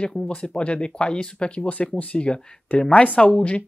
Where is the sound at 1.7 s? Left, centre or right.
Left.